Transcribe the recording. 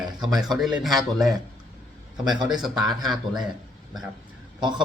ทำไมเขาได้เล่น 5 ตัวแรก ทำไมเขาได้สตาร์ท 5 ตัวแรกนะครับ เพราะเขา